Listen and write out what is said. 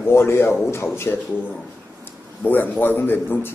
愛你又好頭赤嘅喎，冇人愛咁你唔通自？